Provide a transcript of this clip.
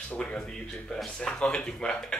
Story a DJ, persze, hagyjuk már.